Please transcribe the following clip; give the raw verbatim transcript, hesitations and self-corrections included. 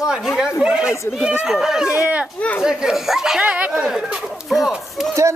Line, here you go. Look at this one. Yeah. Second. Check. Third. Fourth. Ten.